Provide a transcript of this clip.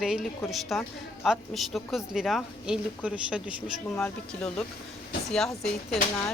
50 kuruştan 69 lira 50 kuruşa düşmüş. Bunlar 1 kiloluk siyah zeytinler.